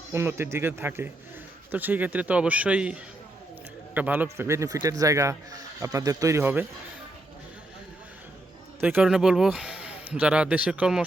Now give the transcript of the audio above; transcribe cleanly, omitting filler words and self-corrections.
উন্নতির দিকে থাকে, তো সেই ক্ষেত্রে তো অবশ্যই একটা ভালো বেনিফিটের জায়গা আপনাদের তৈরি হবে। তো এই কারণে বলবো, যারা দেশে কর্ম।